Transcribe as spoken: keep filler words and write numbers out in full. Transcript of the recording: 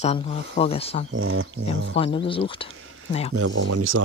Oder vorgestern. Ja, Wir haben Freunde besucht. Naja. Mehr brauchen wir nicht sagen.